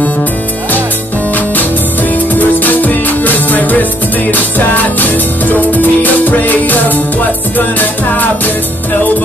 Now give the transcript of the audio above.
Fingers, my fingers, my wrists made of satin. Don't be afraid of what's gonna happen. Elbow.